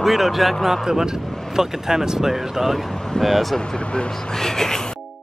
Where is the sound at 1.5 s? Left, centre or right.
Centre.